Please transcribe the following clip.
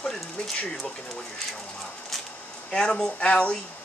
Put it in, make sure you're looking at what you're showing up. Animal Alley.